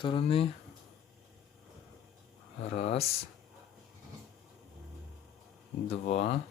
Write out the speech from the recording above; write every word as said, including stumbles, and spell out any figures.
Сторони. Раз. Два.